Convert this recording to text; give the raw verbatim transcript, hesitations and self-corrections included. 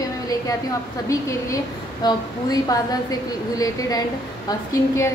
मैं लेके आती हूँ आप सभी के लिए पूरी पार्लर से related and skin care.